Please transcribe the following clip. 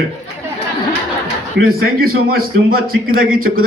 Please, thank you so much. ತುಂಬಾ ಚಿಕ್ಕದಾಗಿ ಚೊಕ್ಕದಾಗಿ.